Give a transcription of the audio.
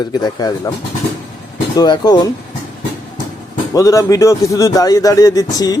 দেখা দিলাম। তো এখন বন্ধুরা ভিডিও কিছু দূর দাঁড়িয়ে দাঁড়িয়ে দিচ্ছি।